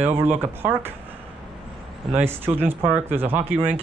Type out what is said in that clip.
They overlook a park, a nice children's park. There's a hockey rink.